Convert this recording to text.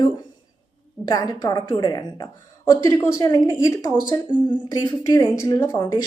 Branded product കൂടെയാണ് കേട്ടോ. ഒത്തിരി കോസ്റ്റ്ലി അല്ലെങ്കിൽ ഇത് 1350 റേഞ്ചിലുള്ള ഫൗണ്ടേഷൻ.